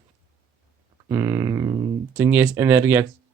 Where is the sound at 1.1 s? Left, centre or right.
Centre.